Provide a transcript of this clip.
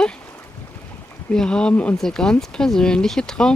Wir haben unsere ganz persönliche Traum.